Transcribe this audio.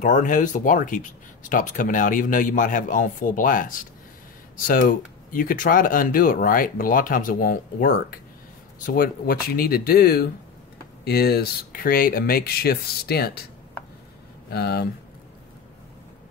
Garden hose, the water stops coming out, even though you might have it on full blast. So you could try to undo it, right? But a lot of times it won't work. So what you need to do is create a makeshift stent.